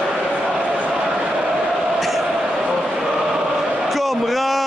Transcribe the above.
Kom.